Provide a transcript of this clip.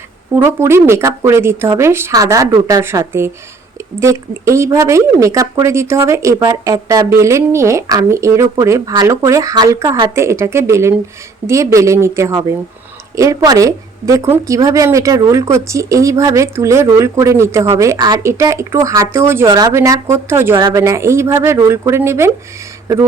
পুরোপুরি মেকআপ করে দিতে হবে সাদা ডোটার সাথে। এইভাবেই মেকআপ করে দিতে হবে। এবার একটা বেলেন নিয়ে আমি এর ওপরে ভালো করে হালকা হাতে এটাকে বেলেন দিয়ে বেলে নিতে হবে। এরপরে দেখুন কিভাবে আমি এটা রোল করছি, এইভাবে তুলে রোল করে নিতে হবে। আর এটা একটু হাতেও জড়াবে না, কোথাও জড়াবে না, এইভাবে রোল করে নেবেন।